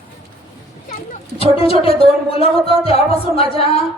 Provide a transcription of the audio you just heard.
छोटे छोटे दोन मुलं होतं तेव्हापासून माझ्या.